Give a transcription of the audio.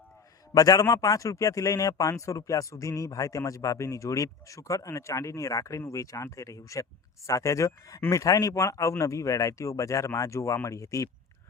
બજારમાં 5 રૂપિયાથી લઈને 500 રૂપિયા સુધીની ભાઈ તેમજ ભાભીની જોડી, સુખડ અને ચાંદીની રાખડીનું વેચાણ થઈ રહ્યું છે. સાથે જ મીઠાઈની પણ અવનવી વેરાયટીઓ બજારમાં જોવા મળી હતી.